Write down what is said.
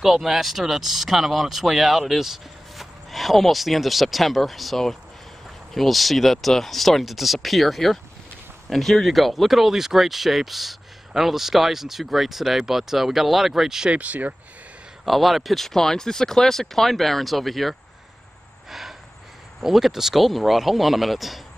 Goldenaster that's kind of on its way out. It is almost the end of September, so you will see that starting to disappear here. And here you go. Look at all these great shapes. I know the sky isn't too great today, but we got a lot of great shapes here. A lot of pitch pines. These are classic pine barrens over here. Well, look at this goldenrod. Hold on a minute.